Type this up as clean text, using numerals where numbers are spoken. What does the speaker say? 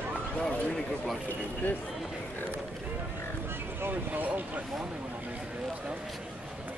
They're really good blokes to do. I reckon I'll take mine there when I need the house done.